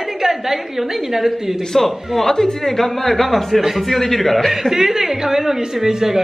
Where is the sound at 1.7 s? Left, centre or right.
Centre.